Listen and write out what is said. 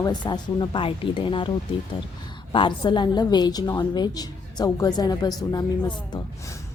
सासूनं पार्टी देणार होती, तर पार्सल आणलं, veg non veg, चौघंजणं बसून आम्ही मस्त.